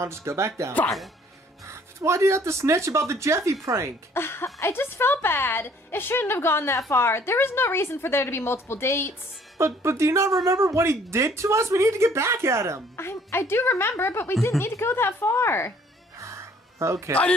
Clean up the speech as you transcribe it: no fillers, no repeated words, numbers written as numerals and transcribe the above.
Just go back down. Fine. Why do you have to snitch about the Jeffy prank? I just felt bad. It shouldn't have gone that far. There was no reason for there to be multiple dates. But do you not remember what he did to us? We need to get back at him. I do remember, but we didn't need to go that far. Okay. I